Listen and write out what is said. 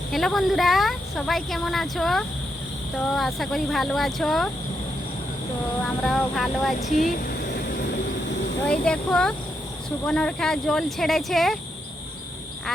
Hello বন্ধুরা, সবাই কেমন আছো? তো আশা করি ভালো আছো। তো আমরাও ভালো আছি। তো এই দেখো সুবর্ণরেখা জল ছেড়েছে।